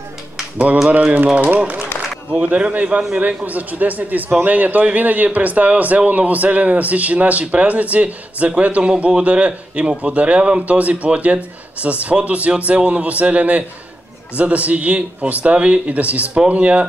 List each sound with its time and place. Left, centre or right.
0.8 s a man's voice: right
2.3 s a man's voice: right